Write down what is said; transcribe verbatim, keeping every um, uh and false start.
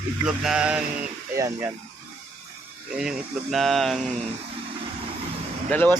Itlog ng, ayan, yan. Yan yung itlog ng dalawa.